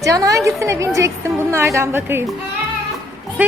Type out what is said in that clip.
Can, hangisine bineceksin bunlardan bakayım?